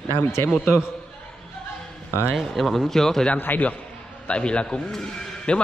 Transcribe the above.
Đang bị cháy motor. Đấy, nhưng mà mình cũng chưa có thời gian thay được. Tại vì là cũng nếu mà.